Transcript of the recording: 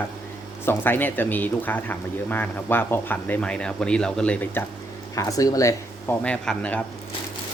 สองไซส์เนี่ยจะมีลูกค้าถามมาเยอะมากนะครับ ว่าเพาะพันธุ์ได้ไหมนะครับ วันนี้เราก็เลยไปจัดหาซื้อมาเลยพ่อแม่พันธุ์นะครับ